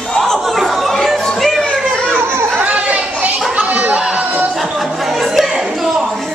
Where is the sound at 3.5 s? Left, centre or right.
Right.